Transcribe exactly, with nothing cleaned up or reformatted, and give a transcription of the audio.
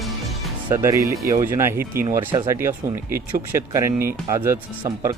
सदरील योजना ही तीन वर्षासाठी असून इच्छुक शेतकऱ्यांनी आजच संपर्क.